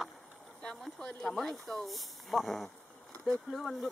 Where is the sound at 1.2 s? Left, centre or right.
Centre.